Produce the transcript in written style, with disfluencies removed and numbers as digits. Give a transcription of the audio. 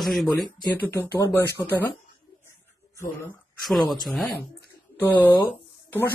বলি, যেহেতু তোমার বয়স কত এখন? 16 বছর। হ্যাঁ, তো তোমার।